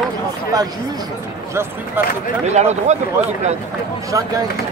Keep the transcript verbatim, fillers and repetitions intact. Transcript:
Je ne suis pas juge, j'instruis pas ses plaintes. Mais il a le droit de poser plainte. Chacun est libre.